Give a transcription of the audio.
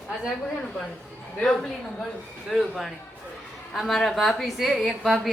આજે આપ્યું છે ને પાણી? ગળું ગળું પાણી. આ મારા ભાભી છે, એક ભાભી.